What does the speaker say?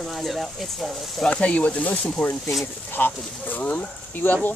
About its level. So. But I'll tell you what, the most important thing is at the top of the berm be level.